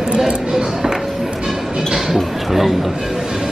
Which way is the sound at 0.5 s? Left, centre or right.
Centre.